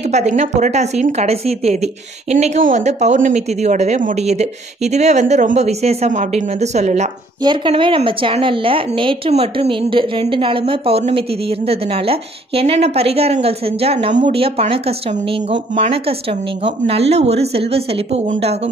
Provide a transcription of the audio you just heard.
பார்த்தீங்கன்னா புரட்டாசியின் கடைசி தேதி. இன்றைக்கும் வந்து பௌர்ணமி திதியோடவே முடியுது. இதுவே வந்து ரொம்ப விசேஷம் அப்படின்னு வந்து சொல்லலாம். ஏற்கனவே நம்ம சேனலில் நேற்று மற்றும் இன்று 2 நாளுமே பௌர்ணமி திதி இருந்ததுனால என்னென்ன பரிகாரங்கள் செஞ்சால் நம்முடைய பண கஷ்டம் நீங்கும், மன கஷ்டம் நீங்கும், நல்ல ஒரு செல்வ செழிப்பு உண்டாகும்.